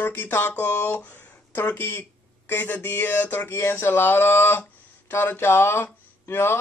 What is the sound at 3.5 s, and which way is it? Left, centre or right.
Speech, left.